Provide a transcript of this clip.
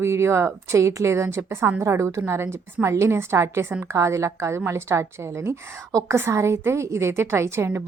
Video చేయట్లేదు అని చెప్పేసి అందరూ అడుగుతున్నారని చెప్పేసి మళ్ళీ నేను స్టార్ట్ చేశాను. కాదు ఇలా కాదు, మళ్ళీ స్టార్ట్ చేయాలని. ఒక్కసారి అయితే ఇదైతే ట్రై చేయండి.